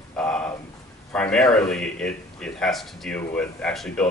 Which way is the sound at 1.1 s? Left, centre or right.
Centre.